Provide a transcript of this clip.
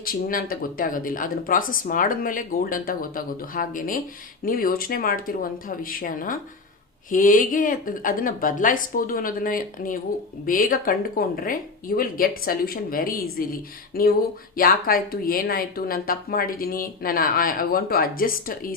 ಚಿನ್ನ ಅಂತ ಗೊತ್ತೇ ಆಗೋದಿಲ್ಲ. ಅದನ್ನು ಪ್ರಾಸೆಸ್ ಮಾಡಿದ್ಮೇಲೆ ಗೋಲ್ಡ್ ಅಂತ ಗೊತ್ತಾಗೋದು. ಹಾಗೆಯೇ ನೀವು ಯೋಚನೆ ಮಾಡ್ತಿರುವಂಥ ವಿಷಯನ ಹೇಗೆ ಅದನ್ನು ಬದಲಾಯಿಸ್ಬೋದು ಅನ್ನೋದನ್ನು ನೀವು ಬೇಗ ಕಂಡುಕೊಂಡ್ರೆ you will get solution very easily. ನೀವು ಯಾಕಾಯಿತು, ಏನಾಯಿತು, ನಾನು ತಪ್ಪು ಮಾಡಿದ್ದೀನಿ, ನಾನು I want to adjust ಈ.